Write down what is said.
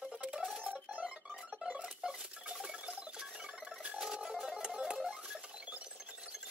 (no speech)